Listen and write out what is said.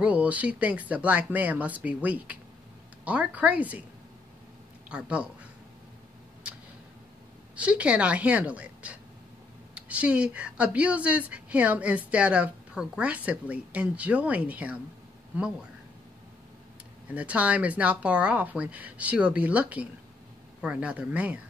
Rule, she thinks the black man must be weak or crazy or both. She cannot handle it. She abuses him instead of progressively enjoying him more. And the time is not far off when she will be looking for another man.